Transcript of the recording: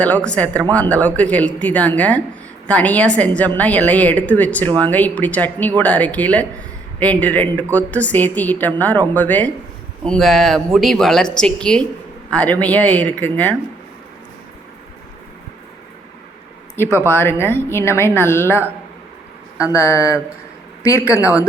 அளவுக்கு சேர்த்துறோமோ அந்த அளவுக்கு ஹெல்த்தி தாங்க. தனியாக செஞ்சோம்னா இலையை எடுத்து வச்சுருவாங்க. இப்படி சட்னி கூட அரைக்கையில் ரெண்டு ரெண்டு கொத்து சேர்த்திக்கிட்டோம்னா ரொம்பவே உங்கள் முடி வளர்ச்சிக்கு அருமையாக இருக்குங்க. இப்போ பாருங்கள், இன்னுமே நல்லா அந்த பீர்க்கங்காய் வந்து.